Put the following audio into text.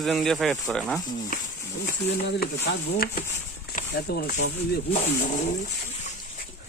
Oxygen দিয়ে packet করে না? অক্সিজেন না দিলে তো থাকবো এত বড় সব হুতি।